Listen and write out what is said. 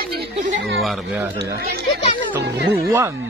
Luar biasa ya. Keseruan.